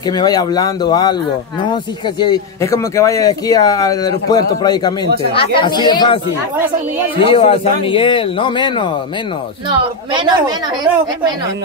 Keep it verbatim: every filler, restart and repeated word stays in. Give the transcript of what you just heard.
Que me vaya hablando algo. No, sí, que sí. Es como que vaya de aquí a, al aeropuerto prácticamente. Así de fácil. Sí, o a San Miguel. No, menos, menos. No, menos, menos, es, es menos.